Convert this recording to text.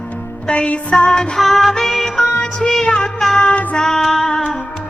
तैसा धावे माझी काजा.